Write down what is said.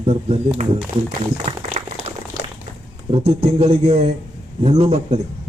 ಸಂದರ್ಭದಲ್ಲಿ ನಾವು ಹೇಳ್ಕೊಳ್ಳಿಕ್ಕೆ ಬಯಸ್ತೀವಿ. ಪ್ರತಿ ತಿಂಗಳಿಗೆ ಹೆಣ್ಣು ಮಕ್ಕಳಿಗೆ.